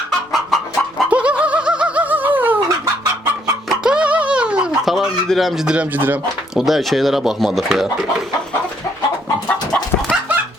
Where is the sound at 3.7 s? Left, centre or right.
Centre.